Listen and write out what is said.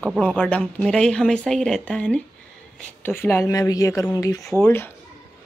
कपड़ों का डंप मेरा ये हमेशा ही रहता है ना। तो फ़िलहाल मैं अभी ये करूँगी फोल्ड।